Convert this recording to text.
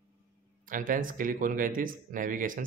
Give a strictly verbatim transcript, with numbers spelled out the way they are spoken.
And friends, click on guys this navigation.